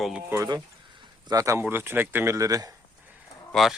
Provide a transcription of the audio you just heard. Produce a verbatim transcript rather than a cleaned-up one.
Kolluk koydum. Zaten burada tünek demirleri var.